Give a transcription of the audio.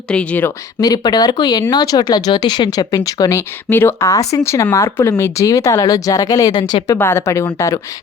30. మీరు ఇప్పటి వరకు ఎన్నో చోట్ల జ్యోతిష్యం చెప్పించుకొని మీరు ఆశించిన మార్పులు మీ జీవితాలలో జరగలేదని చెప్పి బాధపడి ఉంటారు.